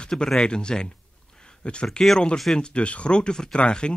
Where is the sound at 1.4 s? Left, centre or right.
Left.